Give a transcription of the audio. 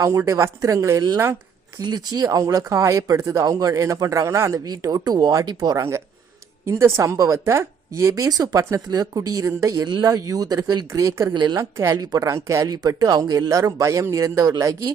அவங்களுடைய வஸ்திரங்களை எல்லாம் கிழிச்சி அவங்கள காயப்படுத்துது. அவங்க என்ன பண்ணுறாங்கன்னா அந்த வீட்டை விட்டு ஓடி போகிறாங்க. இந்த சம்பவத்தை எபேசு பட்டணத்தில் குடியிருந்த எல்லா யூதர்கள் கிரேக்கர்கள் எல்லாம் கேள்விப்படுறாங்க. கேள்விப்பட்டு அவங்க எல்லாரும் பயம் நிறைந்தவர்களாகி